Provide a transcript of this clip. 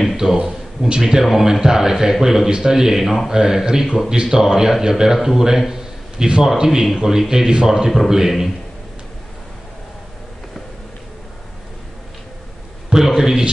Un cimitero monumentale che è quello di Staglieno, ricco di storia, di alberature, di forti vincoli e di forti problemi. Quello che vi dicevo.